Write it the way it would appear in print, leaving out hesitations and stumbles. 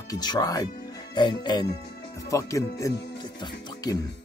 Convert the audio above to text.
Tribe and the fucking.